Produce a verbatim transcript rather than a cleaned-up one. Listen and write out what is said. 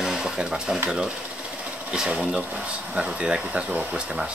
Coger bastante olor y segundo, pues la suciedad quizás luego cueste más.